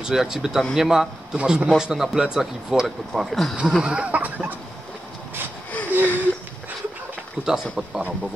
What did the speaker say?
Że jak ciebie tam nie ma, to masz mosznę na plecach i worek pod pachą. Kutasa pod pachą, bo